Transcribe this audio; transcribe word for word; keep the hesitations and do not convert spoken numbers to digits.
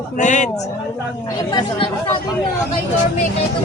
Red. Ay, paano masasabi niyo kay Yorme, kay